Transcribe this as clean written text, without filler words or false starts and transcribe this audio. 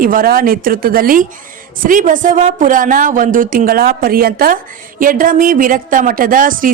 ಇವರ ನೇತೃತ್ವದಲ್ಲಿ ಶ್ರೀ ಬಸವ ಪುರಾಣ ಒಂದು ತಿಂಗಳ ಪರ್ಯಂತ ಯಡ್ರಾಮಿ ವಿರಕ್ತ ಮಠದ ಶ್ರೀ.